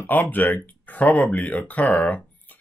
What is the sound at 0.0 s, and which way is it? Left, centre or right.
Speech, left.